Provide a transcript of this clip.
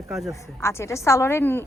কাজ আছে। আচ্ছা, এটা সালোয়ারের।